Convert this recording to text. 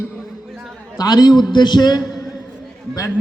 তারই উদ্দেশ্যে।